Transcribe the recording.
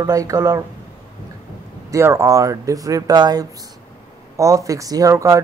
Dye color. There are different types of pixie haircut.